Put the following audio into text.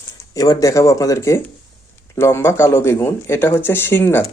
এবার দেখাবো আপনাদেরকে লম্বা কালো বেগুন। এটা হচ্ছে শিংনাথ।